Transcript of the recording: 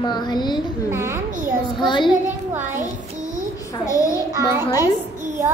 Mahal. Ma'am, years का spelling YEARS।